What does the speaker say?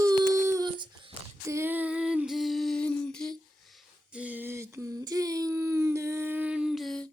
Dün dün dün dün dün dün dün.